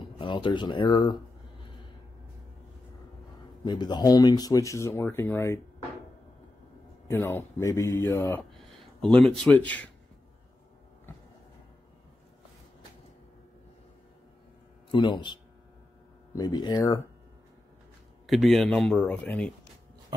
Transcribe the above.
I don't know if there's an error. Maybe the homing switch isn't working right. You know, maybe a limit switch. Who knows? Maybe air. Could be a number of any.